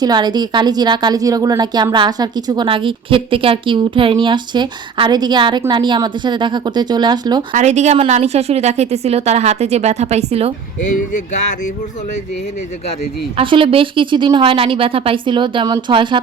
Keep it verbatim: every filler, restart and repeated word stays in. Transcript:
আর এদিকে কালিজিরা, কালিজিরাগুলো নাকি আমরা আসার কিছুক্ষণ আগে ক্ষেত থেকে আর কি উঠে নিয়ে আসছে। আর এদিকে আরেক নানি আমাদের সাথে দেখা করতে চলে আসলো। আর এদিকে আমার নানি শাশুড়ি দেখাইতেছিল তার হাতে যে ব্যথা পাইছিল। এই যে গাড়ি চলে যে হেনে যে গাড়ি দি। আসলে বেশ কিছুদিন হয় নানি ব্যথা পাইছিল, যেমন ছয় সাত।